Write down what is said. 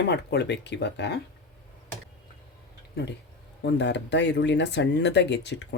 ಮಾಡ್ಕೊಳ್ಬೇಕು ಇವಾಗ. ನೋಡಿ, ಒಂದು ಅರ್ಧ ಈರುಳ್ಳಿನ ಸಣ್ಣದಾಗಿ ಹೆಚ್ಚಿಟ್ಕೊಂಡು.